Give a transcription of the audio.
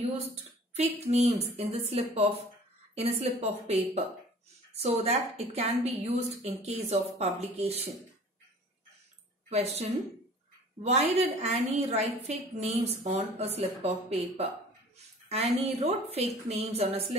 Used fake names in a slip of paper so that it can be used in case of publication. Question: Why did Annie write fake names on a slip of paper? Annie wrote fake names on a slip